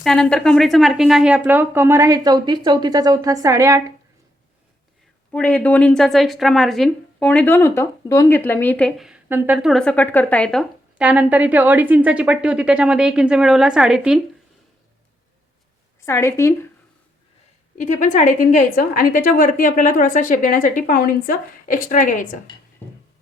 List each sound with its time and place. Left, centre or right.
0.0 s speech: centre
5.3 s speech: centre
16.0 s a woman's voice: centre
17.7 s a woman's voice: left